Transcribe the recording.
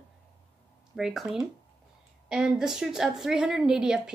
Very clean. And this shoots at 380 FPS.